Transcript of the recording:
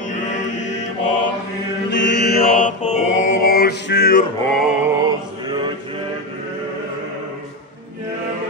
Помощи разве тебе?